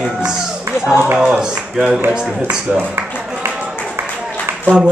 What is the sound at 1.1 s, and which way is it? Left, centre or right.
Speech, centre.